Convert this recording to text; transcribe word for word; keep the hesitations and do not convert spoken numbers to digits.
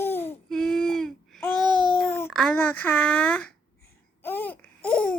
อืม อ๋อเหรอคะ